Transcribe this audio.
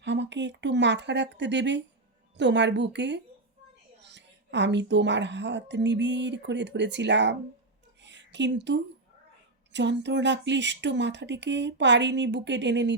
আমাকে একটু মাথা রাখতে দেবে তোমার বুকে? আমি তোমার হাত নিবিড় করে ধরেছিলাম, কিন্তু যন্ত্রণাক্লিষ্ট মাথাটিকে পারিনি বুকে টেনে নিতে।